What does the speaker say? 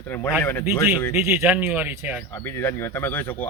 મળી લેવાને જોઈ શકો. 2 જાન્યુઆરી છે આજ. આ 2 જાન્યુઆરી તમે જોઈ શકો.